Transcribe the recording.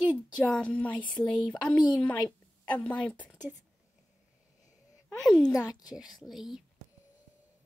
Good job, my slave. I mean, my apprentice. I'm not your slave.